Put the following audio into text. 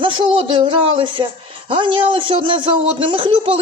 Насолодою гралися, ганялися одне за одним і хлюпали.